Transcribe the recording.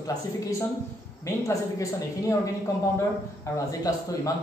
Classification, main classification এইখিনি organic কম্পাউণ্ডৰ। আৰু আজিৰ ক্লাছটো ইমান।